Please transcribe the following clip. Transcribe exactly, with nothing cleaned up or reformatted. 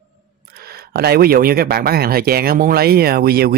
Ở đây ví dụ như các bạn bán hàng thời trang muốn lấy video.